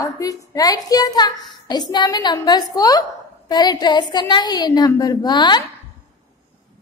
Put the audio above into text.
और फिर राइट किया था। इसमें हमें नंबर्स को पहले ट्रेस करना है। ये नंबर 1।